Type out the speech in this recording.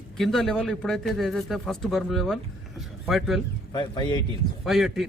కింద లెవెల్ ఇప్పుడైతే ఏదైతే first berm level 512 518. 518.